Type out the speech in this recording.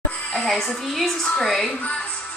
Okay, so if you use a screw,